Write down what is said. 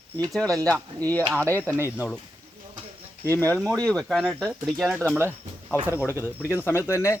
ഈച്ചകളെല്ലാം ഈ അടയെ തന്നെ ഇരുന്നോളും. ഈ മേൽമൂടി വെക്കാനായിട്ട് പിടിക്കാനായിട്ട് നമ്മൾ അവസരം കൊടുക്കരുത്. പിടിക്കുന്ന സമയത്ത് തന്നെ.